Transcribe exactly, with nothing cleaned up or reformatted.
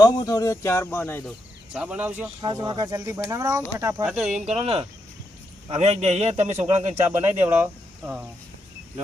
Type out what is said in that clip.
હું થોડી ચાર બનાવી દઉં. ચા બનાવશો? હા, તો કાકા જલ્દી બનાવડાવો ફટાફટ. હા, તો એમ કરો ને, અમે જ બેસીએ, તમે છોકરા કઈ ચા બનાવી દેવડાવો. હા.